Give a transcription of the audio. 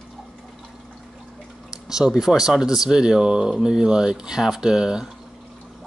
So before I started this video, maybe like half the